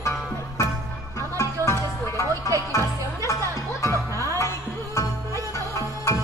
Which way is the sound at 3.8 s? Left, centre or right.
Left.